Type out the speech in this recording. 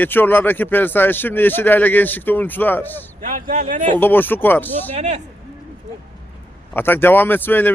Geçiyorlar rakip yarı sahaya. Şimdi Yeşilyayla Gençlik'te oyuncular. Gel gel Enes. Solda boşluk var. Tut Enes. Atak devam etmeyle.